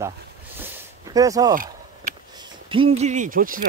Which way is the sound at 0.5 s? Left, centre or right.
Centre.